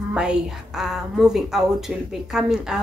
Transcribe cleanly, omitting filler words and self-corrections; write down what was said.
My moving out will be coming up.